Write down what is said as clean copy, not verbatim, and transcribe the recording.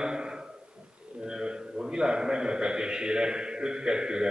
A világ meglepetésére 5-2-re.